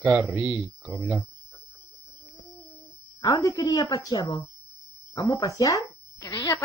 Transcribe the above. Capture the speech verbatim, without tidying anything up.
Qué rico, mirá. ¿A dónde quería pasear vos? ¿Vamos a pasear?